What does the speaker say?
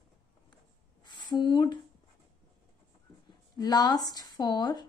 Food last for